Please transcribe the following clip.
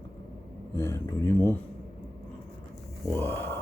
예, 눈이 뭐, 와.